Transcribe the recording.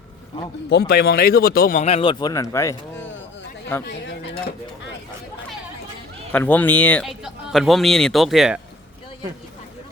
ผมไปหมองไหนคือบ่ตกหมองนั่นรถฝนนั่นไป ครับ คันผมนี้นี่ตกแท้